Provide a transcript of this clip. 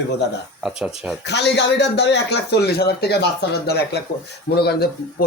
দাদা। আচ্ছা আচ্ছা। খালি গাড়িটার দামে 1,40,000 টাকা, বাচ্চাটার দাম 1 লাখ মনে করেন যে।